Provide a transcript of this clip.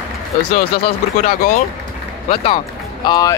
Za Salzburgu dá gól. Letná. A